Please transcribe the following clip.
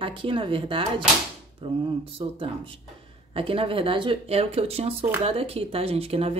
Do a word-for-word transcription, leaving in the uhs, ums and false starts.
Aqui, na verdade, pronto, soltamos. Aqui, na verdade, era o que eu tinha soldado aqui, tá, gente? Que na